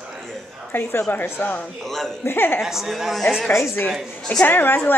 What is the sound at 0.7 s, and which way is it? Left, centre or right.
A woman's voice, left.